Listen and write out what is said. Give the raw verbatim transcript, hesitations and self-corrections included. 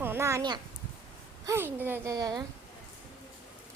ของหน้าเนี่ย เฮ้ยเดี๋ยวเดี๋ยวเดี๋ยวนะ